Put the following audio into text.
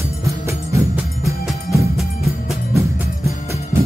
(no speech)